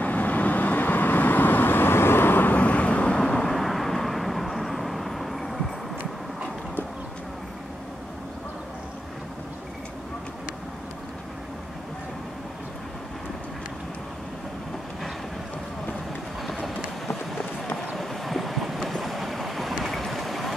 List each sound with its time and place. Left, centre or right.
0.0 s vehicle: left
2.5 s vehicle: left
3.2 s vehicle: centre
17.9 s train: centre
19.8 s vehicle: centre